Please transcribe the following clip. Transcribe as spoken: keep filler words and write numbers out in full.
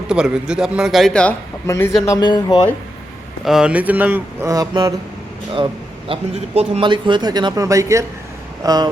করতে পারবেন। যদি আপনার গাড়িটা আপনার নিজের নামে হয়, নিজের নামে আপনার, আপনি যদি প্রথম মালিক হয়ে থাকেন আপনার বাইকের।